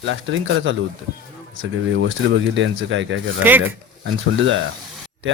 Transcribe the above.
Plastering करायला चालू होतं. सगळे व्यवस्थित बघितले यांचं काय काय करायला लागल्यात आणि सोडलं जाया.